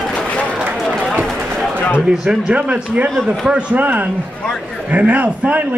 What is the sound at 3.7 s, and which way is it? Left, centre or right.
Speech, right.